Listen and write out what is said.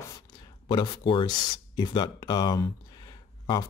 But of course, if that after